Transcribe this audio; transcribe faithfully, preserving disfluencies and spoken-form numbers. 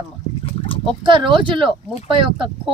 ఒక్క రోజులో ముప్పై ఒక్క.